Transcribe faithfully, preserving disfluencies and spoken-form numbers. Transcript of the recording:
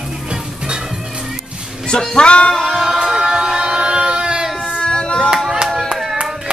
Surprise!